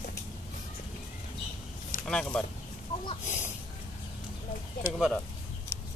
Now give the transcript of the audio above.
អាណាកបិតឃើញកបិតអត់?